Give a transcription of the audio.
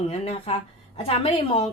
อย่างนั้นนะคะ อาจารย์ไม่ได้มอง